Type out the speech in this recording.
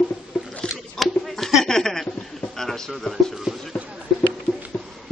Хорошо. Хорошо, давай еще разочек.